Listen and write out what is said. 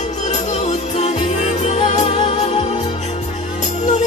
Tutta vita. Non.